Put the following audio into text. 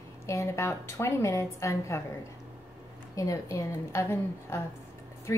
And about 20 minutes uncovered in an oven of